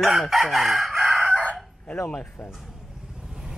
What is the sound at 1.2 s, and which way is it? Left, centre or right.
Crowing, right.